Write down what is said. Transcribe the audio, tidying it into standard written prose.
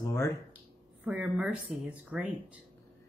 Lord. For your mercy is great.